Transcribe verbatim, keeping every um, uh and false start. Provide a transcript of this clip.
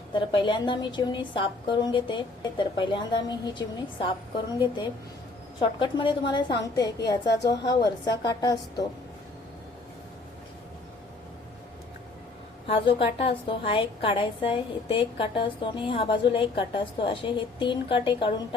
तर पहिल्यांदा मी चिमणी साफ करून घेते. तर पहिल्यांदा मी ही चिमणी साफ करून घेते. शॉर्टकटमध्ये तुम्हाला सांगते की याचा जो हा वरचा काटा असतो, हा जो काटा असतो हा एक काढायचा आहे, इथे एक काटा असतो आणि ह्या बाजूला एक काटा असतो. असे हे तीन काटे काढून.